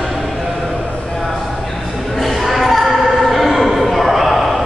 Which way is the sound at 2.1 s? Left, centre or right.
Centre.